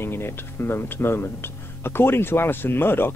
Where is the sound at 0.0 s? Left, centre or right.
Left.